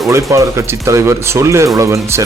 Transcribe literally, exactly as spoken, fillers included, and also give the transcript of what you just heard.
உழைப்பாளர் கட்சி தலைவர் சொல்லேர் உழவன்.